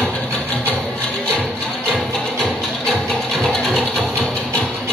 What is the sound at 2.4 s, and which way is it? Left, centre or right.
Music, centre.